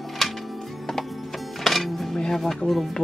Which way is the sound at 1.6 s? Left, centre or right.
Centre.